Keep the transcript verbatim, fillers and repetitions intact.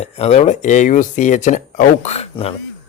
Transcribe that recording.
അതോടെ A U C എച്ചിന് ഔഖ് എന്നാണ്.